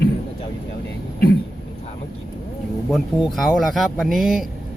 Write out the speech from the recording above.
เจ้าอยู่แถวแดงมันขามากิน อยู่บนภูเขาแล้วครับ วันนี้